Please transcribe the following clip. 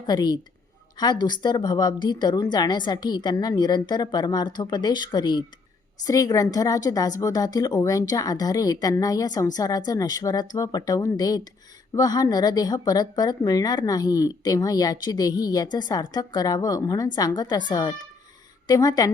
करीत. हा दुस्तर भवाब्धी तरून जाण्यासाठी त्यांना निरंतर परमार्थोपदेश करीत. श्री ग्रंथराज दासबोधातील ओव्यांच्या आधारे त्यांना या संसाराचं नश्वरत्व पटवून देत व हा नरदेह परत परत मिळणार नाही, तेव्हा याची देही याचं सार्थक करावं म्हणून सांगत असत. तेव्हा त्यांनी.